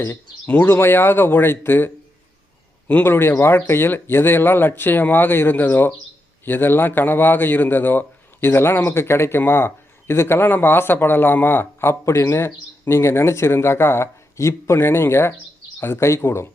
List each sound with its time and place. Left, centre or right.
0.6 s a man's voice: left
3.0 s a man's voice: left